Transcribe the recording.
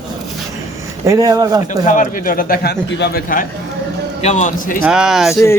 এটা আবার খাবার ভিডিওটা দেখান কিভাবে খায়, কেমন সেই। হ্যাঁ। সেই।